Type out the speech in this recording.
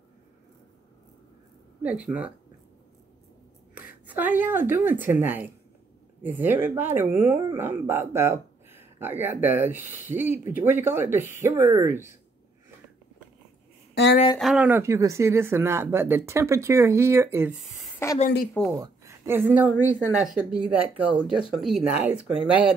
Next month. So how y'all doing tonight? Is everybody warm? I got the sheep, what you call it, the shivers. And I don't know if you can see this or not, but the temperature here is 74. There's no reason I should be that cold just from eating ice cream. I had